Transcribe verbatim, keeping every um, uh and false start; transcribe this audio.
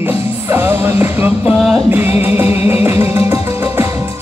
सावनको पानी।